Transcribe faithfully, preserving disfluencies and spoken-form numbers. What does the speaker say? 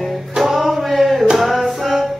ขอเวลาสัก